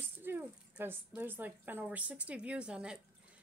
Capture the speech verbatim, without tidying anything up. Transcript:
To do, because there's like been over sixty views on that.